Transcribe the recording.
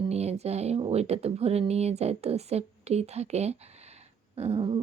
নিয়ে যায়, ওইটাতে ভরে নিয়ে যায়, তো সেফটি থাকে।